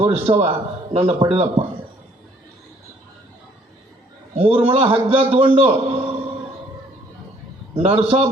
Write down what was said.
ತೋರಿಸ್ತವ ನನ್ನ ಪಡಿದಪ್ಪ. 3 ಮೊಳ ಹಗ್ಗ ತಗೊಂಡು ನರಸಾ.